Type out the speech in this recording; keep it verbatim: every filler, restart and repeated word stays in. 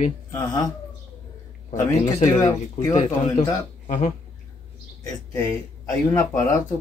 Bien. Ajá. También que Para que no se le te iba, te iba a dificulte tanto. comentar. Ajá. Este, hay un aparato.